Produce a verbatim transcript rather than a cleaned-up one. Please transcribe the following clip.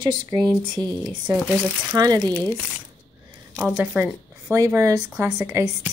Citrus green tea. So there's a ton of these, all different flavors, classic iced